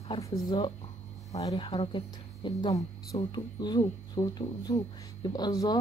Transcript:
حرف الظاء وعليه حركة الضم، صوته ظو، صوته ظو، يبقى ظا.